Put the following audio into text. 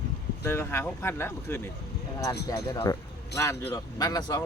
ได้มาหา6,000แล้วเมื่อคืนนี่ ร้านแจกก็ดอก ล้านอยู่ดอกบัตรละ2